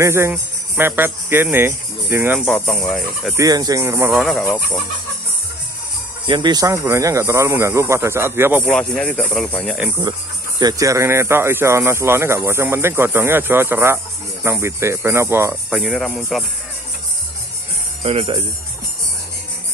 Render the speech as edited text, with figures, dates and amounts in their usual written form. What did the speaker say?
Sing mepet kene jenengan potong wae. Jadi yang sing merono gak apa-apa. Yang pisang sebenarnya nggak terlalu mengganggu pada saat dia populasinya tidak terlalu banyak. Yen jejer ini tok iso ana selone gak apa-apa. Yang penting godhongnya aja cerak nang pitik. Ben apa banyune ra muncrat. Ngono tak sih.